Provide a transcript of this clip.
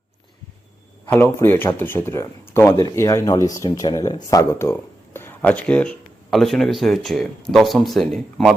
Hello প্রিয় ছাত্রছাত্রীরা, তোমাদের AI knowledge stream চ্যানেলে স্বাগত। আজকের আলোচনা বিষয় হচ্ছে দশম শ্রেণী।